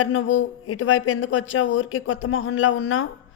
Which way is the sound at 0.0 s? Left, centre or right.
Left.